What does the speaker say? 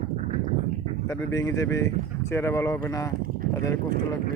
তাদের ভেঙে যাবে, চেহারা ভালো হবে না, তাদের কষ্ট লাগবে।